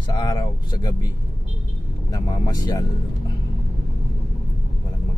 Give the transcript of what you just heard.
Sa araw, sa gabi, namamasyal. Walang.